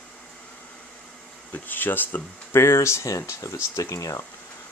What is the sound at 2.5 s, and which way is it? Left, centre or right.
Speech, left.